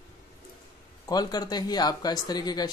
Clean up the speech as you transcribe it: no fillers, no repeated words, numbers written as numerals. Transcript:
Call करते ही आपका इस तरीके का।